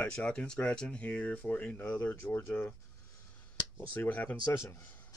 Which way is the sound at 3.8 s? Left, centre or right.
Left.